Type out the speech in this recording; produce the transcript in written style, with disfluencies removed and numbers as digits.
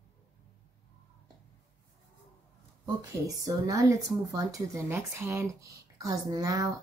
Okay, so now let's move on to the next hand, because now